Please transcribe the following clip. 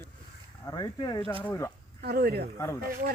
Rate ഇത് 60 രൂപ. 60 രൂപ. 60 രൂപ.